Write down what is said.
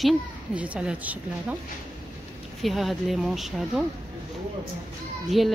اللي جات على هذا الشكل هذا، فيها هاد les manches هادو ديال.